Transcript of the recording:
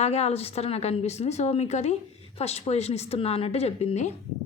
ఆలోచిస్తారని నాకు అనిపిస్తుంది. సో మీకు అది ఫస్ట్ పొజిషన్ ఇస్తున్నా అన్నట్టు చెప్పింది.